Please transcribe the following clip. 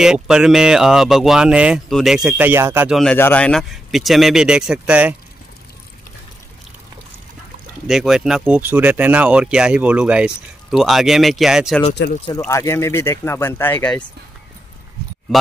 ऊपर में भगवान है, तो देख सकता है यहाँ का जो नज़ारा है ना, पीछे में भी देख सकता है। देखो इतना खूबसूरत है ना, और क्या ही बोलूँ गाइस। तो आगे में क्या है, चलो चलो चलो आगे में भी देखना बनता है गाइस।